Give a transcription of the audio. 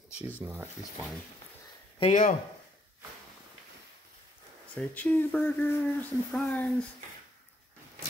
She's not. She's fine. Hey, yo. Say cheeseburgers and fries.